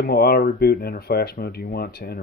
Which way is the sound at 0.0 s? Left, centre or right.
Left.